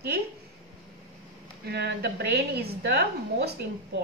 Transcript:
की the brain is the most important.